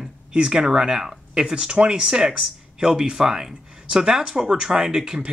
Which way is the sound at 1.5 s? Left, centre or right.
Right.